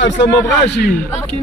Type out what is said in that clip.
عبد السلام ما بغاش.